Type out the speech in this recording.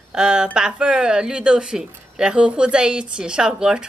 8份绿豆水，然后和在一起上锅。